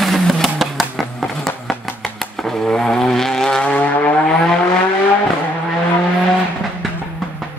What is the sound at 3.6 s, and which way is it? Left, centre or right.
Vehicle, left.